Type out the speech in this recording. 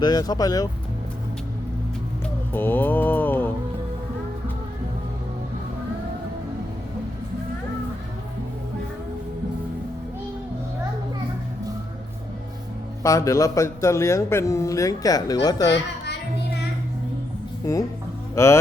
เดินกันเข้าไปเร็ว โห ป่ะเดี๋ยวเราไปจะเลี้ยงเป็นเลี้ยงแกะหรือว่าจะ มาดูนี่นะ หืมเออ